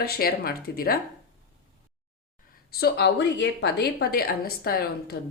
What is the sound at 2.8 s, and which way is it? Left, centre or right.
Speech, left.